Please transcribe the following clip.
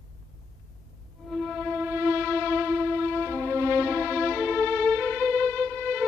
(no speech)